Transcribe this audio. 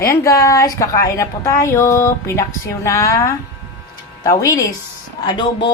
Ayan guys, kakain na po tayo. Pinaksiw na tawilis, adobo.